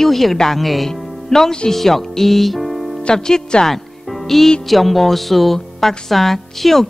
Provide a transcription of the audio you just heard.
诱惑人的，拢是属伊。17节，伊将无事缚衫唱。